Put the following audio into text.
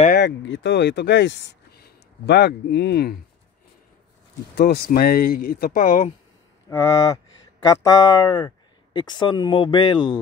Bag. Ito guys. Bag. Ito may ito pa oh. Qatar Exxon Mobil.